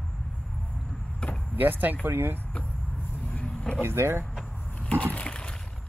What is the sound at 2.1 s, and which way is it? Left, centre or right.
Speech, right.